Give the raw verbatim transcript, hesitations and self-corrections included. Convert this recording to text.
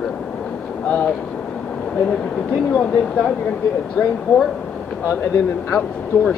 Uh, and if you continue on this side, you're gonna get a drain port, um, and then an outdoor